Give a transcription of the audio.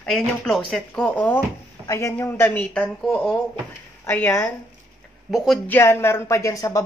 Ayan yung closet ko, oh. Ayan yung damitan ko, oh. Ayan. Bukod dyan, meron pa dyan sa baba.